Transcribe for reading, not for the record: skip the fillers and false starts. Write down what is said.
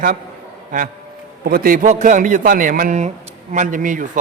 ครับ ปกติพวกเครื่องดิจิตอลเนี่ยมันจะมีอยู่